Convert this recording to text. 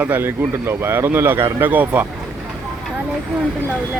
തലയ്ക്ക് കൊണ്ടുണ്ടാവും, വേറൊന്നുമില്ല. കറണ്ടൊക്കെ ഓഫാ. തലേക്ക് കൊണ്ടുണ്ടാവൂലേ?